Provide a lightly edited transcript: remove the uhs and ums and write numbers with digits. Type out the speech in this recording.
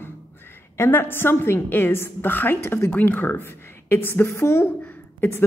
And that something is the height of the green curve. It's the full